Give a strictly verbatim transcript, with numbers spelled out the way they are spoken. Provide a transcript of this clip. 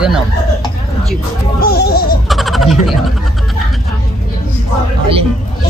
Não. Digo. Olha.